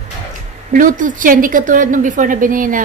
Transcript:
Bluetooth siya, hindi katulad ng before na binili na.